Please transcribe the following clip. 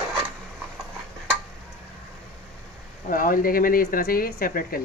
और ऑयल देखे मैंने इस तरह से ये सेपरेट कर लिया।